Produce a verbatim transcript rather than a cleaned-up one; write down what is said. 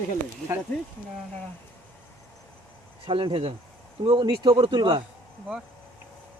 Silent হয়ে যাও, তুমি ও নিচ থেকে উপরে তুলবা। বস।